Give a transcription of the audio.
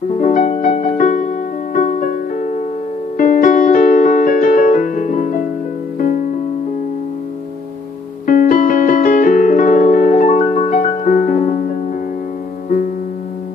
(no speech)